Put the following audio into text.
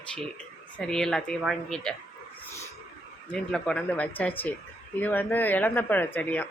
சரி, எல்லாத்தையும் வாங்கிட்டேன், வீட்டில் கொண்டாந்து வச்சாச்சு. இது வந்து இலந்தப்பழ செடியாம்.